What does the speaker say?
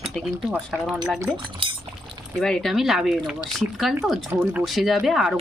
খেতে কিন্তু অসাধারণ লাগবে। এবার এটা আমি লাবিয়ে নেবো। শীতকাল তো ঝোল বসে যাবে, আরও।